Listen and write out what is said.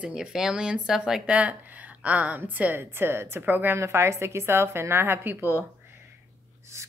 And your family and stuff like that, to program the Fire Stick yourself and not have people.